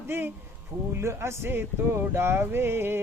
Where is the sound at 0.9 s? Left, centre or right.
Right.